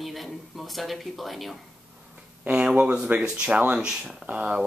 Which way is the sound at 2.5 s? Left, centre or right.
Centre.